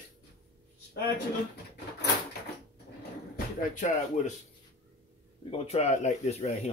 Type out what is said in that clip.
Spatula. Should I try it with us? We're gonna try it like this right here.